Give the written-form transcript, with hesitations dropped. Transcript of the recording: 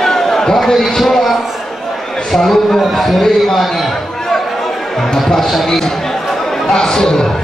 Gabriel Chola, Salumu Suleimani, Napasha ni Nasoro.